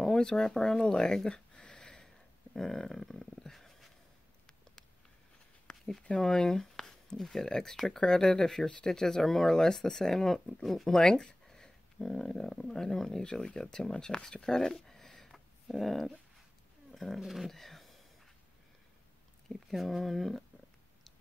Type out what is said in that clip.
Always wrap around a leg and keep going. You get extra credit if your stitches are more or less the same length. I don't usually get too much extra credit for that. And keep going.